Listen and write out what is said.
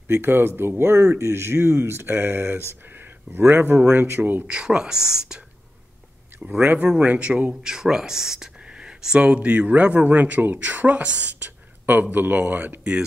Because the word is used as reverential trust. Reverential trust. So the reverential trust of the Lord is